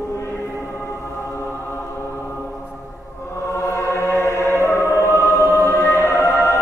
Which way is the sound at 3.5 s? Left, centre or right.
Left.